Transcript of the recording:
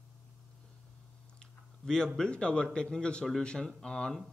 We have built our technical solution on